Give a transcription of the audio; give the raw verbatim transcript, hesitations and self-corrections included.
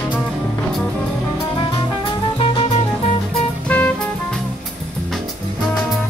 (no speech)